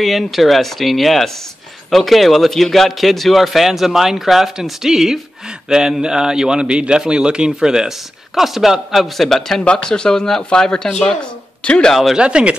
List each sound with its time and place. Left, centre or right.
0.0 s a man's voice: centre
9.7 s speech: centre
11.9 s a man's voice: centre
12.2 s speech: centre